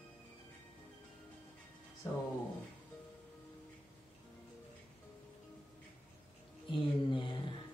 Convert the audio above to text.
So in